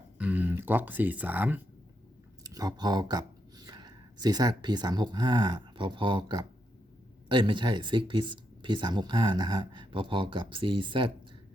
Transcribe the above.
Glock 43 พอๆกับ CZ P365 พอๆกับ เอ้ย ไม่ใช่ SIG P365 นะฮะ พอๆกับ CZ